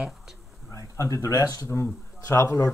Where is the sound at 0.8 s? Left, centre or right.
Left.